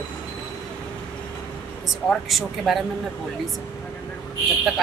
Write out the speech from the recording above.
किसी और शो के बारे में मैं बोल नहीं सकती जब तक।